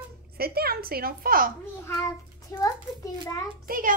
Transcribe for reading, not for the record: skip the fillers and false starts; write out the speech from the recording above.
Sit down so you don't fall. We have two of the dewlaps. There you go.